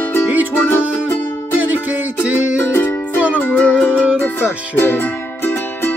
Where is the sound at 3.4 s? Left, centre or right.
Left.